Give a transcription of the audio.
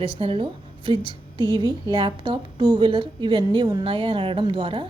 ప్రశ్నలలో fridge, TV, laptop, two wheeler ఇవన్నీ ఉన్నాయా అని అడగడం ద్వారా.